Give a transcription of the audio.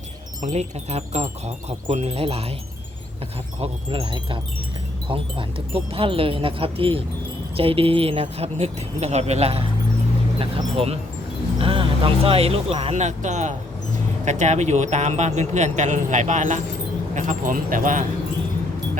บังเล็กนะครับก็ขอขอบคุณหลายๆ นะครับ ขอขอบคุณหลายๆกับ ของขวัญทุกๆท่านเลยนะครับ ที่ใจดีนะครับนึกถึงตลอดเวลา นะครับผม ทองสร้อยลูกหลานนะก็ กระจายไปอยู่ตามบ้านเพื่อนๆกันหลายบ้านละ นะครับผมแต่ว่า